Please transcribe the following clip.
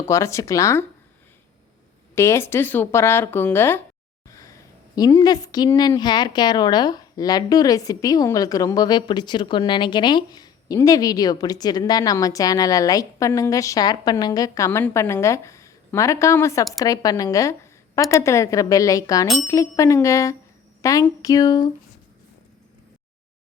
குறைச்சிக்கலாம். டேஸ்ட்டு சூப்பராக இருக்குங்க. இந்த skin and hair கேரோட laddu recipe உங்களுக்கு ரொம்பவே பிடிச்சிருக்குன்னு நினைக்கிறேன். இந்த வீடியோ பிடிச்சிருந்தா நம்ம சேனலை லைக் பண்ணுங்கள், ஷேர் பண்ணுங்கள், கமெண்ட் பண்ணுங்கள், மறக்காமல் சப்ஸ்கிரைப் பண்ணுங்கள். பக்கத்தில் இருக்கிற பெல் ஐக்கானை கிளிக் பண்ணுங்கள். Thank you.